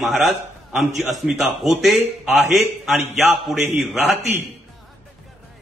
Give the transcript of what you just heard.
महाराज आमची अस्मिता होते, आहे आणि यापुढेही राहतील.